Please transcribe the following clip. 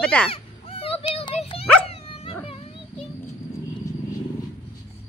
बेटा।